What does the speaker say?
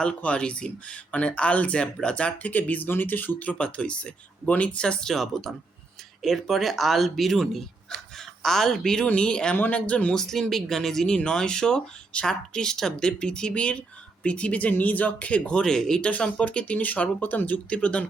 আল খোয়ারিজম মানে আলজেব্রা, যার থেকে বীজগণিতের সূত্রপাত হয়েছে, গণিতশাস্ত্রে অবদান। এরপরে আল বিরুনি। আল বিরুনি এমন একজন মুসলিম বিজ্ঞানী যিনি 960 খ্রিস্টাব্দে পৃথিবী যে নিজ অক্ষে ঘোরে এইটা সম্পর্কে তিনি সর্বপ্রথম যুক্তি প্রদান।